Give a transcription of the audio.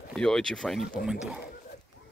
Ioi, ce fain e pământul.